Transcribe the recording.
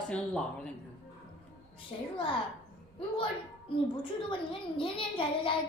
显老了，你看。谁说的？如果你不去的话，你看你天天宅在家里。